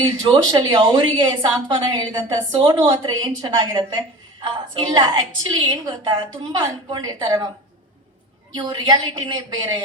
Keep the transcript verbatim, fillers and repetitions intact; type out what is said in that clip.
ಜೋಶಲ್ಲಿ ಅವರಿಗೆ ಸಾಂತ್ವನ ಹೇಳಿದಂತ ಸೋನು ಹತ್ರ ಏನ್ ಚೆನ್ನಾಗಿರತ್ತೆ? ಆ, ಇಲ್ಲ, ಆಕ್ಚುಲಿ ಏನ್ ಗೊತ್ತಾ, ತುಂಬಾ ಅನ್ಕೊಂಡಿರ್ತಾರೆ ಮ್ಯಾಮ್, ಇವ್ರ ರಿಯಾಲಿಟಿನೇ ಬೇರೆ.